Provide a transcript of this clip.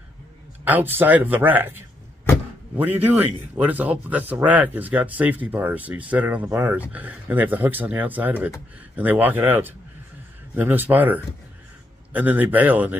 Outside of the rack. What are you doing? What is the whole... That's the rack. It's got safety bars. So you set it on the bars, and they have the hooks on the outside of it, and they walk it out. They have no spotter. And then they bail, and they